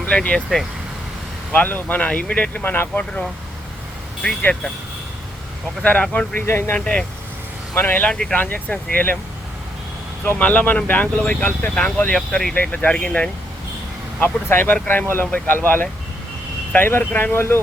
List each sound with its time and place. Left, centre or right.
0.1 s speech: centre
1.5 s speech: left
2.6 s speech: left
3.0 s speech: centre
5.8 s speech: left
6.4 s speech: left
6.7 s speech: centre
8.1 s speech: centre
8.4 s speech: left
10.3 s speech: left; by 12.5 s centre
12.5 s speech: left
14.2 s speech: left